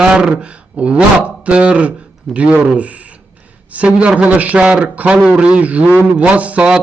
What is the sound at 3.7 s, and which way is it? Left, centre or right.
Speech, right.